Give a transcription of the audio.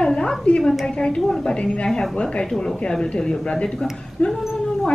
I loved even, like I told, but anyway, I have work. I told, okay, I will tell your brother to come. No, no, no, no, no.